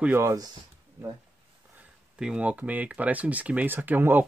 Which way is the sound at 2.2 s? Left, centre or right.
Centre.